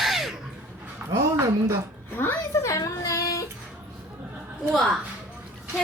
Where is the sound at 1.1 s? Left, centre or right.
Right.